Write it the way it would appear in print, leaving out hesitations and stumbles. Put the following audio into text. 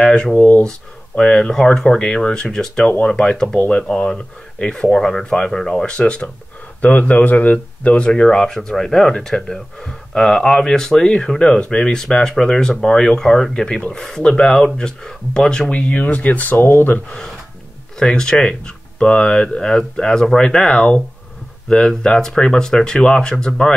Casuals and hardcore gamers who just don't want to bite the bullet on a $400, $500 system. Those are your options right now, Nintendo. Obviously, who knows? Maybe Smash Brothers and Mario Kart get people to flip out and just a bunch of Wii U's get sold and things change. But as of right now, that's pretty much their two options in my